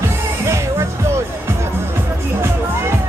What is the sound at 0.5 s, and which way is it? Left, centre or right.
Music, right.